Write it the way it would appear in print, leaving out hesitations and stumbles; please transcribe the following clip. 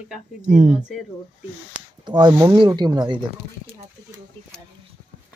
काफी दिनों से रोटी। तो आज मम्मी रोटी बना रही है, देखो। मम्मी के हाथ की रोटी खा रही हूँ।